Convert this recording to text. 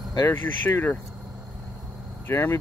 There's your shooter, Jeremy